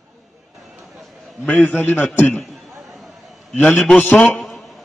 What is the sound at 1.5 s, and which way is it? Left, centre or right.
Speech, left.